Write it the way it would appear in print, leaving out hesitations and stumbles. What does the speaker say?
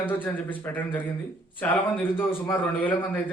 ఎంత వచ్చిందని చెప్పేసి పెట్టడం జరిగింది. చాలా మంది నిరుద్యోగులు సుమారు 2000 మంది అయితే.